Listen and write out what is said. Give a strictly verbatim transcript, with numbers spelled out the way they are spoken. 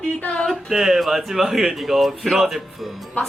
네, 마지막은 이거 뷰러 제품.